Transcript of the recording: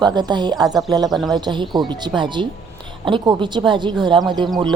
स्वागत आहे. आज आपल्याला बनवायची आहे कोबीची भाजी आणि कोबीची भाजी घरामध्ये मुलं.